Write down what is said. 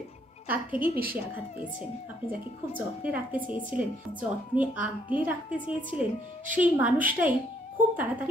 তার থেকেই বেশি আঘাত পেয়েছেন। আপনি যাকে খুব যত্নে রাখতে চেয়েছিলেন, যত্নে আগলে রাখতে চেয়েছিলেন, সেই মানুষটাই খুব তাড়াতাড়ি।